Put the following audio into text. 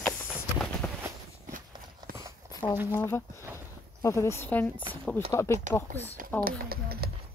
Falling over this fence, but we've got a big box of.